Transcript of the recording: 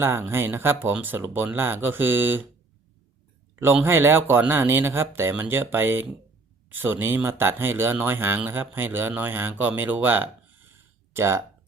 ล่างให้นะครับผมสรุปบนล่างก็คือ ลงให้แล้วก่อนหน้านี้นะครับ แต่มันเยอะไป สูตรนี้มาตัดให้เหลือน้อยหางนะครับ ให้เหลือน้อยหางก็ไม่รู้ว่า จะ